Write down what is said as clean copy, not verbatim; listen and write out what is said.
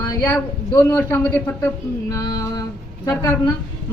या 2 वर्षामध्ये फक्त सरकारनं.